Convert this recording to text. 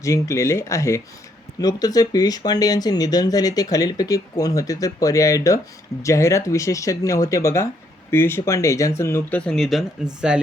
जिंकलेले आहे. नुकतंच पियुष पांडे यांचे निधन झाले, ते खालीलपैकी कोण होते? तर पर्याय ड, जाहिरात विशेषज्ञ होते बघा पियुष पांडे, ज्यांचं नुकतंच निधन झाले.